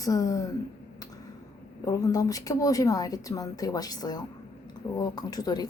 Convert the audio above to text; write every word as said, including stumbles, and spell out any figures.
여러분도 한번 시켜보시면 알겠지만 되게 맛있어요. 그리고 강추드리고.